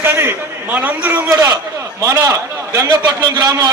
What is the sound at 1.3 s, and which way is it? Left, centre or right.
A man's voice, right.